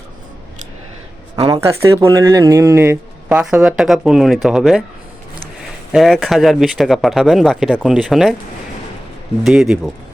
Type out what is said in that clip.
আমার কাছ থেকে পণ্য নিলে নিম্নে 5000 টাকা পণ্য নিতে হবে। 1020 টাকা পাঠাবেন, বাকিটা কন্ডিশনে দিয়ে দিব।